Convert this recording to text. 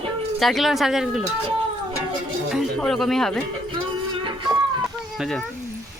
4 kilo না 4.5 kilo ওরকমই হবে। হয়েছে।